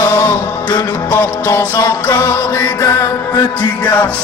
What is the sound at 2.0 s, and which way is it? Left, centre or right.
Music, left.